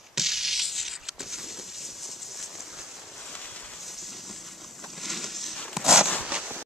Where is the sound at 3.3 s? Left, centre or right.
Left.